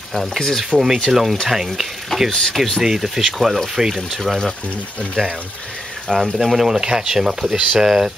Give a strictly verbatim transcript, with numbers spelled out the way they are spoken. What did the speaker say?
Um, because it's a four metre long tank, it gives, gives the, the fish quite a lot of freedom to roam up and, and down. Um, but then when I want to catch them, I put this uh,